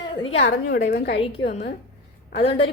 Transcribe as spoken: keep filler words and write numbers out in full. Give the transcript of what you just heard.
എനിക്ക് അറിഞ്ഞൂടാ ഇവൻ കഴിക്കുമെന്ന്. അതുകൊണ്ടൊരു.